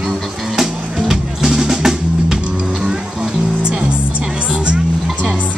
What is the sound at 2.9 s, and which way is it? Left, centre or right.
Music, centre.